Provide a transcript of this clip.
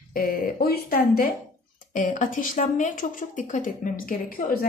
O yüzden de ateşlenmeye çok çok dikkat etmemiz gerekiyor.